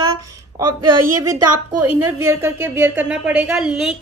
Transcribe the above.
और ये विद आपको इनर वेयर करके वेयर करना पड़ेगा। लेकिन।